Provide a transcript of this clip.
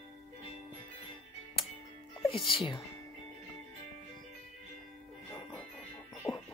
Look at you.